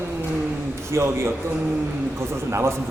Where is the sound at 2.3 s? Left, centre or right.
Right.